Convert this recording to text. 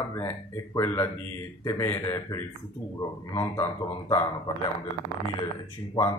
È quella di temere per il futuro, non tanto lontano, parliamo del 2050.